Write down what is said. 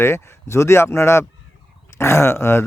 যদি আপনারা